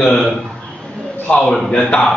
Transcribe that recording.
个 power 比较大。